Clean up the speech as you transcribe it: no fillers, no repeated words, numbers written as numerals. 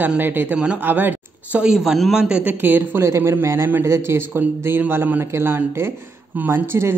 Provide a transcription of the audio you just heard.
Sunlight అయితే మనం avoid. So ఈ 1 మంత్ అయితే కేర్ఫుల్ అయితే మీరు మేనేజ్మెంట్ అయితే చేసుకొని దీనివల్ల మనకి ఎలా అంటే మంచి.